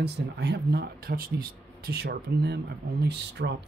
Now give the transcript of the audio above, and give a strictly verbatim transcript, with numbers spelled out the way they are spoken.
Since then, I have not touched these to sharpen them. I've only stropped.